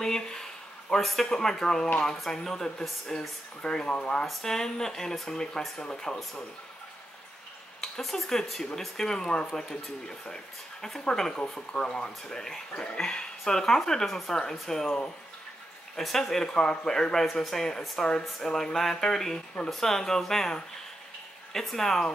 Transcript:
Or stick with my Guerlain, because I know that this is very long lasting and it's gonna make my skin look hella smooth. This is good too, but it's giving more of like a dewy effect. I think we're gonna go for Guerlain today. Okay, so the concert doesn't start until, it says 8 o'clock, but everybody's been saying it starts at like 9:30 when the sun goes down. It's now